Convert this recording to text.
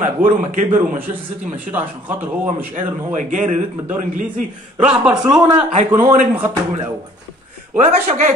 اجويرو ما كبر ومانشستر سيتي مشيته عشان خاطر هو مش قادر ان هو يجاري رتم الدوري الإنجليزي، راح برشلونة هيكون هو نجم خط الهجوم الأول. ويا باشا جاي.